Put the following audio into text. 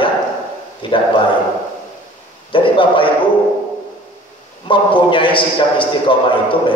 Yang tidak baik. Jadi Bapak Ibu mempunyai sikap istiqomah itu.